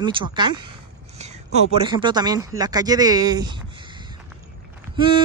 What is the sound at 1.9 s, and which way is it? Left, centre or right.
Speech, centre.